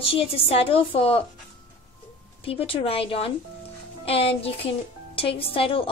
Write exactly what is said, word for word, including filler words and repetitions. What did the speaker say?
She has a saddle for people to ride on, and you can take the saddle.